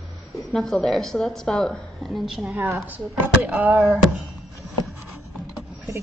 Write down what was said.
knuckle there. So that's about an inch and a half. So we probably are pretty